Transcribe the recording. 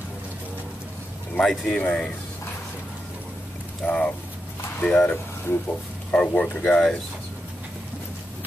My teammates, they are a group of hard worker guys.